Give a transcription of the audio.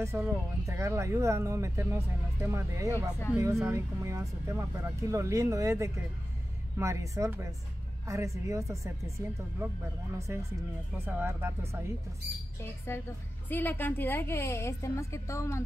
Es solo entregar la ayuda, no meternos en los temas de ellos, ¿va? Porque ellos saben cómo llevan su tema, pero aquí lo lindo es de que Marisol, pues, ha recibido estos 700 blogs, ¿verdad? No sé si mi esposa va a dar datos ahí, pues. Exacto. Sí, la cantidad que más que todo mandó.